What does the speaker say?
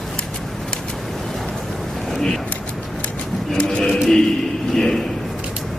ยังมาเชิญที่เทียบ